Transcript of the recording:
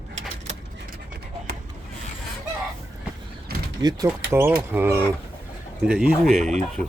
이쪽도 이제 2주예요, 2주.